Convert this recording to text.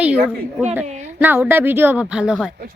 না, ওটা ভিডিও ভালো হয়।